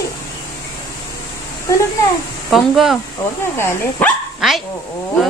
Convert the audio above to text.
Tulog na. Pongo. Huwag na galit. Ay! Oo.